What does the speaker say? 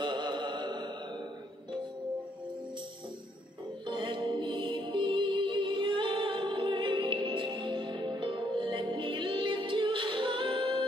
Let me be your weight. Let me lift you high.